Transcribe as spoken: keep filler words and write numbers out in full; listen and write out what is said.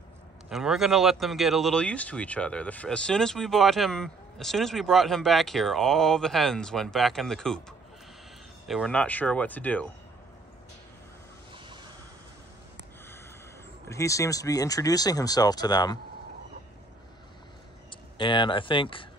And we're gonna let them get a little used to each other. The, as soon as we bought him, as soon as we brought him back here, all the hens went back in the coop. They were not sure what to do. But he seems to be introducing himself to them. And I think